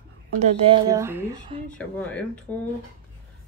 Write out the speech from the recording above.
Oder der da. Hier sehe ich nicht, aber irgendwo.